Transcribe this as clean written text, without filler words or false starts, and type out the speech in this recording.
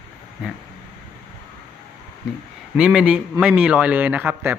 เนี่ย นี่ไม่มีรอยเลยนะครับ แต่